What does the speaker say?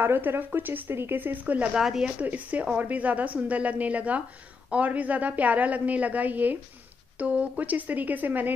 चारों तरफ कुछ इस तरीके से इसको लगा दिया, तो इससे और भी ज़्यादा सुंदर लगने लगा और भी ज़्यादा प्यारा लगने लगा ये। तो कुछ इस तरीके से मैंने।